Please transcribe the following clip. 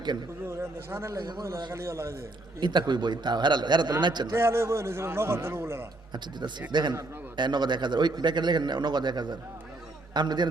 কেন? ইতা কইব ইতা হেরা হেরা তাহলে নাচছেন না। আচ্ছা দিতেছি, দেখেন নগদ 1000, ওই ব্যাকেট লেখেন নগদ 1000। আপনি।